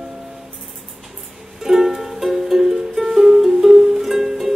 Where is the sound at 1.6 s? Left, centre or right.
Centre.